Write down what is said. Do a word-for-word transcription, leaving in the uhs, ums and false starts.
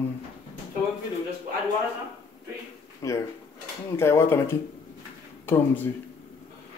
So what we do, just add water to it? Yeah. Okay, water make it clumsy.